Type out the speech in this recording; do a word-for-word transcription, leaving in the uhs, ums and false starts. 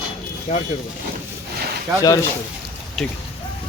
चारशे रुपये. चारशे, ठीक आहे.